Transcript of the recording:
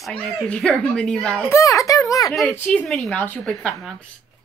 I know, because you're a Minnie Mouse. Yeah, I don't like No, she's Minnie Mouse, you're Big Fat Mouse.